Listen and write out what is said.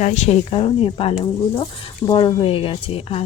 তাই সেই কারণে পালংগুলো বড় হয়ে গেছে। আর।